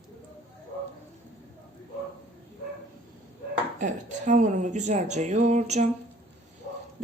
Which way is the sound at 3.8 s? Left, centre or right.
Right.